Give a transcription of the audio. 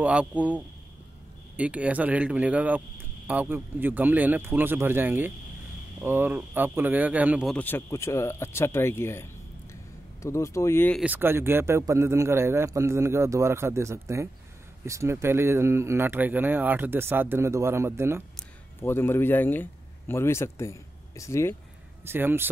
तो आपको एक ऐसा रिजल्ट मिलेगा कि आपके जो गमले हैं ना फूलों से भर जाएंगे और आपको लगेगा कि हमने बहुत अच्छा कुछ अच्छा ट्राई किया है। तो दोस्तों ये इसका जो गैप है वो 15 दिन का रहेगा। 15 दिन के बाद दोबारा खाद दे सकते हैं। इसमें पहले ना ट्राई करें, 8 दिन 7 दिन में दोबारा मत देना, पौधे मर भी जाएंगे, मर भी सकते हैं। इसलिए इसे हम।